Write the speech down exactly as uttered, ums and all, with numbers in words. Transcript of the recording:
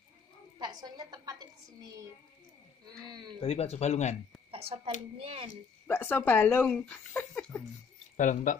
Baksonya tempatnya di sini. Hmm. Berarti bakso balungan. Bakso balungan. Bakso balung. Hmm. Balung tok.